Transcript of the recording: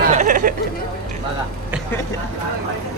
बघा.